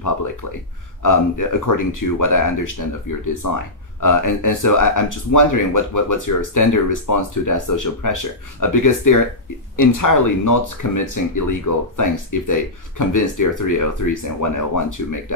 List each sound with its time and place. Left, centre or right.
0.0 s speech: left